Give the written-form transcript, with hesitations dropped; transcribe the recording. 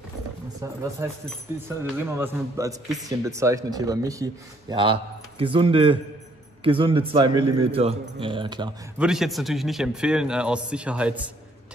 Was heißt jetzt bisschen? Wir sehen mal, was man als bisschen bezeichnet hier bei Michi. Ja, gesunde 2 Millimeter. Ja, klar. Würde ich jetzt natürlich nicht empfehlen, aus Sicherheits.